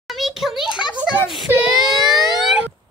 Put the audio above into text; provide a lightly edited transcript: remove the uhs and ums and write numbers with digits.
Mommy, can we have some food?